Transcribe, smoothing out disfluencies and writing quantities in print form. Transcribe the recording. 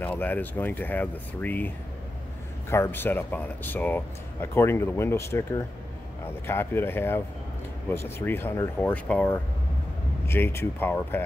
Now that is going to have the 3 carb setup on it. So according to the window sticker, the copy that I have was a 300 horsepower J2 Powerpak.